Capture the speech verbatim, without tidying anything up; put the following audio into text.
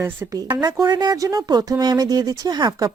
Recipe. রান্না করে নেওয়ার জন্য প্রথমে আমি দিয়ে দিচ্ছি হাফ কাপ।